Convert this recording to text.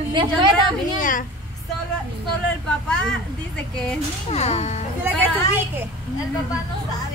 Después de niña. Solo el papá dice que es niño. Pero que se ubique. El papá no sabe.